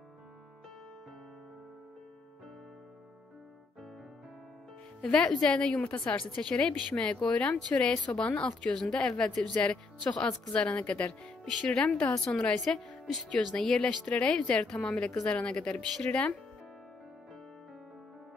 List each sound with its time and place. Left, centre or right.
5.0 s a woman's voice: left
5.8 s a woman's voice: left
7.7 s speech: left
8.2 s a woman's voice: centre
11.2 s speech: centre
11.8 s a woman's voice: left
13.0 s speech: centre
13.5 s a woman's voice: centre